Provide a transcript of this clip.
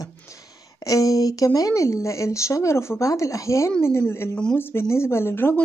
كمان الشجرة في بعض الأحيان من الرموز بالنسبة للرجل.